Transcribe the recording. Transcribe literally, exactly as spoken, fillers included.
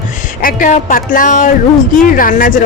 একটা পাতলা রুগীর রান্না যেরকম।